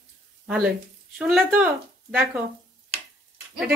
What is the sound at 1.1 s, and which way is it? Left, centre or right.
Speech, centre.